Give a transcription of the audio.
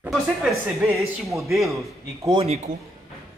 Se você perceber este modelo icônico,